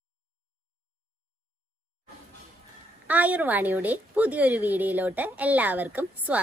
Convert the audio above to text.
ആയുർവാണിയുടെ പുതിയൊരു വീഡിയോയിലോട്ട് എല്ലാവർക്കും സ്വാഗതം.